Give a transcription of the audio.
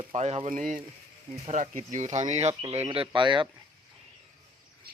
ไปครับวันนี้มีภารกิจอยู่ทางนี้ครับก็เลยไม่ได้ไปครับ